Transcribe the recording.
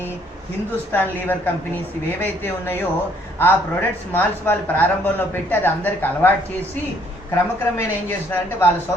Hindustan Lever companies ఇవి ఏవైతే ఉన్నాయో ఆ ప్రొడక్ట్స్ మాల్స్ వాళ్ళు ప్రారంభంలో పెట్టి అది అందరికి అలవాటు చేసి క్రమక్రమేణా ఏం చేస్తున్నారంటే వాళ్ళ సొంత.